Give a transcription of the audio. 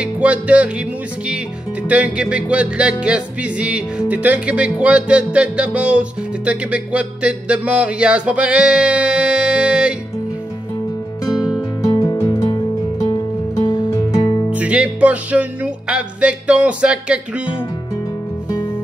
Québécois de Rimouski, t'es un Québécois de la Gaspésie, t'es un Québécois de Tête de Beauce, t'es un Québécois de Tête de Montréal, c'est pas pareil! Tu viens pas chez nous avec ton sac à clous.